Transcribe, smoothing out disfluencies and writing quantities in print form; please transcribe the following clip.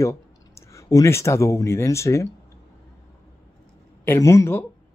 Un estadounidense, el mundo.